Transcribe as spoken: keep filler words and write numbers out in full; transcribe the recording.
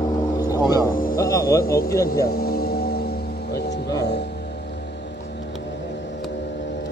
哦没有。啊啊，我我记得是啊，我出来。